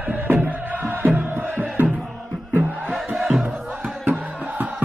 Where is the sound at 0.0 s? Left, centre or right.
Right.